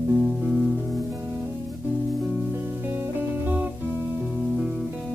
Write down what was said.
(no speech)